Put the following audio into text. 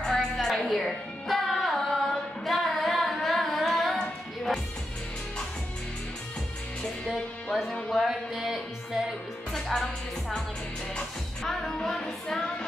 Or if that's right here. If it wasn't worth it, you said it was. It's like I don't mean to sound like a bitch. I don't want to sound.